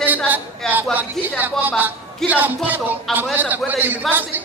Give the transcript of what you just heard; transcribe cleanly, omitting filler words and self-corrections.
Ya kuhakikisha kwamba kila mtoto ameweza kuenda university.